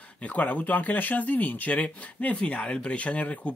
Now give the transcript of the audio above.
nel quale ha avuto anche la chance di vincere. Nel finale il Brescia nel recupero.